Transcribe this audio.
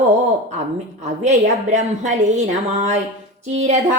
അവ്യയ ബ്രഹ്മലീനമായി.